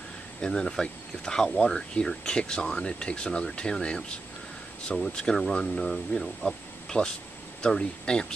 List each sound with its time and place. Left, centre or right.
0.4 s speech: centre